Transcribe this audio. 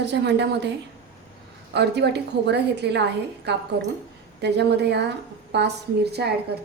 मिक्सरच्या भांड्यामध्ये अर्धी वाटी खोबरं घेतलेलं आहे काप करून, त्याच्यामध्ये या 5 मिरच्या ॲड करते.